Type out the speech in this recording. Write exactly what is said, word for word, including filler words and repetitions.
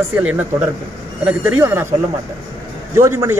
அரசியல் என்ன தொடர்பு எனக்கு தெரியும், அதை நான் சொல்ல மாட்டேன். ஜோதிமணி.